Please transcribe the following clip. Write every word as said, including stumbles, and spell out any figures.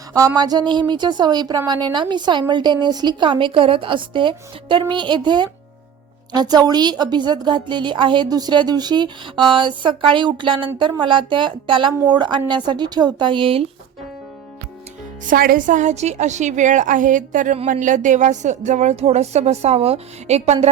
अ, माझ्या नेहमीच्या सवयीप्रमाणे ना मी सायमल्टेनियसली कामे करत असते. तर मी येथे चवळी भिजत घातलेली आहे. दुसऱ्या दिवशी अ, सकाळी उठल्यानंतर मला त्या त्याला मोड आणण्यासाठी ठेवता येईल. साडेसहाची अशी वेळ आहे, तर म्हणलं देवास जवळ थोडंसं बसावं एक पंधरा.